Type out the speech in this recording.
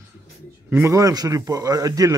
Не могла им, что ли, отдельно?